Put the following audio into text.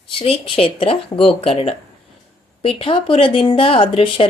ಶ್ರೀ ಕ್ಷೇತ್ರ ಗೋಕರ್ಣ. ಪಿಠಾಪುರದಿಂದ ಅದೃಶ್ಯ.